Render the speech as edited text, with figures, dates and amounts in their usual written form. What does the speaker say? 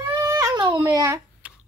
आंनाव अमाया।